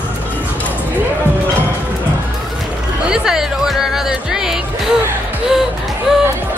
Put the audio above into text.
We decided to order another drink.